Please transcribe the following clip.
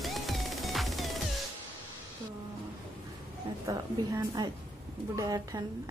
ᱛᱚ ᱱᱤᱛᱚᱜ ᱵᱤᱦᱟᱱ ᱟᱡ ᱵᱩᱰᱷᱤ ᱟᱭᱳ ᱴᱷᱮᱱ᱾